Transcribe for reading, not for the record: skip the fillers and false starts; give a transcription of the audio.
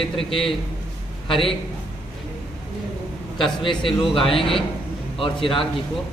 क्षेत्र के हर एक कस्बे से लोग आएंगे और चिराग जी को।